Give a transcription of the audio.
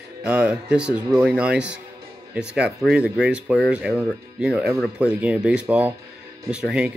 This is really nice. It's got three of the greatest players ever, you know, ever to play the game of baseball. Mr. Hank